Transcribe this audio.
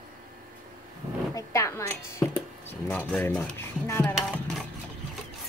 Like that much. So not very much. Not at all.